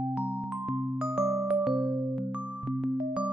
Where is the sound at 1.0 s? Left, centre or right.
Centre.